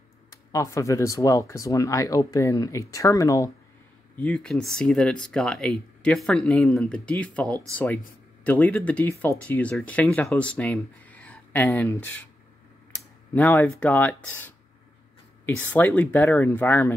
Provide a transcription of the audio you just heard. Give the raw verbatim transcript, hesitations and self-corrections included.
off of it as well, because when I open a terminal, you can see that it's got a different name than the default. So I deleted the default user, changed the host name, and now I've got a slightly better environment.